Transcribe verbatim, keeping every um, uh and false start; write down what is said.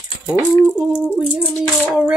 Ooh, yummy already.